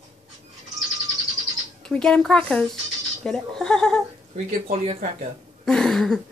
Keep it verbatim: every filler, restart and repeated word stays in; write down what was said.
Can we get him crackers? Get it? Can we give Polly a cracker?